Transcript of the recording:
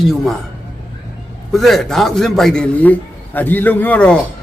ညိုမှာဦးဇင်းဒါဦးဇင်းပိုင်တယ်လေ။ဒီအလုံးမျိုးတော့။